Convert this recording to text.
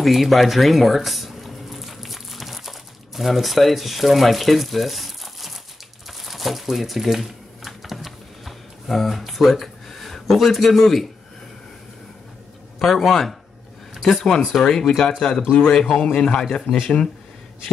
Movie by DreamWorks. And I'm excited to show my kids this. Hopefully it's a good flick. Hopefully it's a good movie. Part one. This one, sorry, we got the Blu-ray Home in High Definition.